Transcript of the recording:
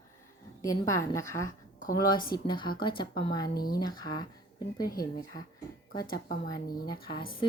เหรียญบาทนะคะ ของรอ10นะคะ ก็จะประมาณนี้นะคะ เพื่อนๆเห็นไหมคะ ก็จะประมาณนี้นะคะ